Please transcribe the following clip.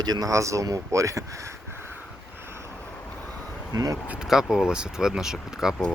На газовому упорі. Ну, підкапувалося, от видно, що підкапувалося.